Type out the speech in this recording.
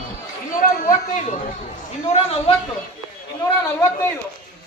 235, 240, 245.